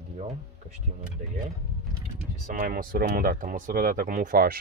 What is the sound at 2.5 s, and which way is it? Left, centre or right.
Speech, right.